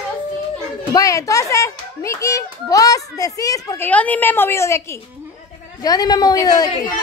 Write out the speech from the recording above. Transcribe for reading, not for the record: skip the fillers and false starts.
Vaya, entonces, Miki, vos decís, porque yo ni me he movido de aquí. Yo ni me he movido de aquí.